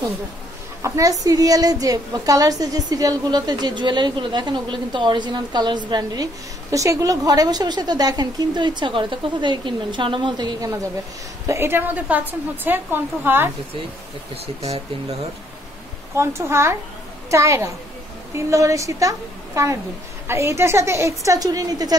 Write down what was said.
সুন্দর। আপনারা সিরিয়ালে যে কালার্সের যে সিরিয়ালগুলোতে যে জুয়েলারিগুলো দেখেন ওগুলো কিন্তু অরিজিনাল কালার্স ব্র্যান্ডেরই। তো সেগুলো ঘরে বসে বসে তো দেখেন, কিনতে ইচ্ছা করে, তো কোথা থেকে কিনবেন? স্বর্ণমহল থেকে কেনা যাবে। তো এটার মধ্যে পাচ্ছেন হচ্ছে কণ্ঠহার, একটা সীতা, তিন লহর, কণ্ঠহার, টায়রা, তিন লহরের সীতা, কানের দুল। আর এটার সাথে এক্সট্রা চুড়ি নিতে চাইলে।